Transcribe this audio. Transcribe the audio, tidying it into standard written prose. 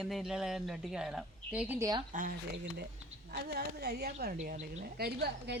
വെട്ടിക്കളയണം. തേക്കിന്റെയാ? ആ, തേക്കിന്റെ. അത് കരിയാപ്പാണ് കാണിക്കണേ. കരിമ്പ.